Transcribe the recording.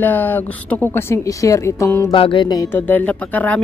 Gusto ko kasing i-share itong bagay na ito dahil napakarami.